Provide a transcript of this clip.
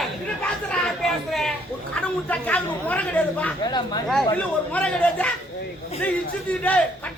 என்ன பேசுற? பேசுறேன். ஒரு கடன் கொடுத்தா கேட்கணும், முறை கிடையாதுப்பா. இல்ல, ஒரு முறை கிடையாது. டேய், இஷ்டத்துக்கு டேய்.